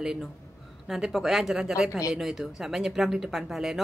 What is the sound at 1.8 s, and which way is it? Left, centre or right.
Speech, left.